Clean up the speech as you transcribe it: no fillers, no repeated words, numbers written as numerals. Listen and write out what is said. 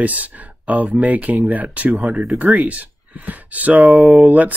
Of making that 200 degrees. So let's